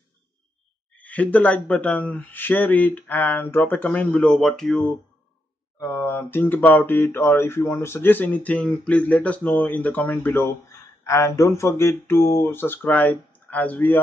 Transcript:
Hit the like button, share it, and drop a comment below what you think about it, or if you want to suggest anything, please let us know in the comment below. And don't forget to subscribe, as we